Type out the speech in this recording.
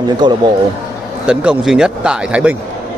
Những câu lạc bộ tấn công duy nhất tại Thái Bình.